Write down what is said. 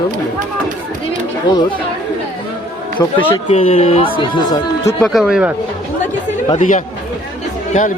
Olur mu? Olur. Çok teşekkür ederiz. Tut bakalım Eymen. Hadi gel. Gel.